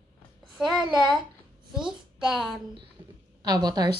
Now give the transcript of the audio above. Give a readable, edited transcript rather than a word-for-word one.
Solar system. Avatar.